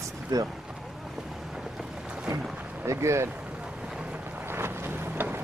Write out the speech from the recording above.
Still. You're good.